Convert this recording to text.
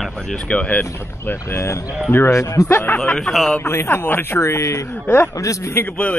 If I just go ahead and put the clip in. You're right. Load it up, lean them on a tree. Yeah. I'm just being completely